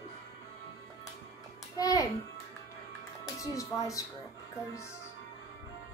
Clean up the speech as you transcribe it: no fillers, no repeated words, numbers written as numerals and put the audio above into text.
Okay. Let's use Vice Grip, because.